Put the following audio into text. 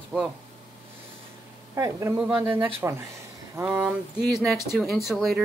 Below. Alright, we're going to move on to the next one. These next two insulators.